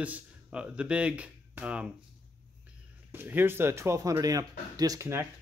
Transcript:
The big, here's the 1200 amp disconnect.